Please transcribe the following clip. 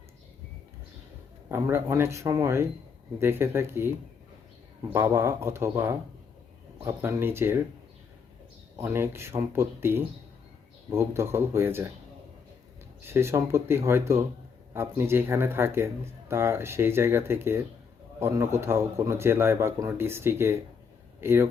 আমরা অনেক সময় দেখে থাকি বাবা অথবা আপনার নিজের অনেক সম্পত্তি ভোগ দখল হয়ে যায়। সে সম্পত্তি হয়তো আপনি যেখানে থাকেন তা সেই জায়গা থেকে অন্য কোথাও কোনো জেলায় বা কোনো ডিস্ট্রিক্টে। এইরকম।